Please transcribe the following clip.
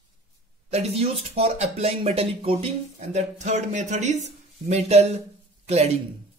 that is used for applying metallic coating, and that third method is metal cladding.